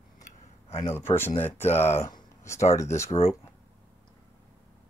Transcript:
I know the person that started this group.